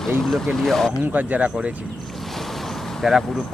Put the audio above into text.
এইগুলোকে নিয়ে অহংকার যারা করেছে তারা পুরো।